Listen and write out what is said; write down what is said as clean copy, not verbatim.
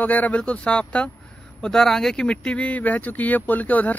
वगैरह बिल्कुल साफ था। उधर आगे की मिट्टी भी बह चुकी है पुल के उधर।